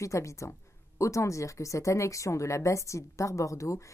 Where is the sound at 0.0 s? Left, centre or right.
Left.